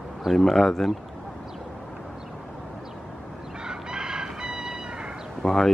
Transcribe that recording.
هاي مآذن، وهي.